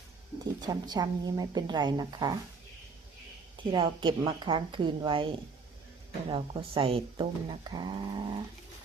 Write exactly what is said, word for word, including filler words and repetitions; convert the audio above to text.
ที่ช้ำๆนี้ไม่เป็นไรนะคะ ที่เราเก็บมาค้างคืนไว้ แล้วเราก็ใส่ต้มนะคะ